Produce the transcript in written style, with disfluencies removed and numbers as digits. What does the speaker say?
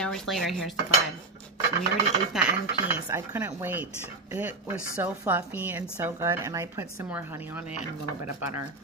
Hours later, here's the bread. We already ate the end piece. I couldn't wait. It was so fluffy and so good, and I put some more honey on it and a little bit of butter.